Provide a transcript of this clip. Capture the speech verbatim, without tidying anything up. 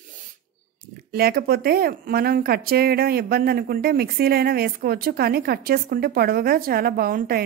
లేకపోతే మనం కట్ చేయడం ఇబ్బంది అనుకుంటే మిక్సీలో అయినా వేసుకోవచ్చు, కానీ కట్ చేసుకుంటే పొడవుగా చాలా బాగుంటాయి.